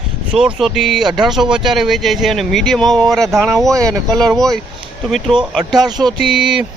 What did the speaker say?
1600થી 1800 વચારે વેચાય છે. અને મીડિયમ હવાવાળા ધાણા હોય અને કલર હોય તો મિત્રો 1800થી.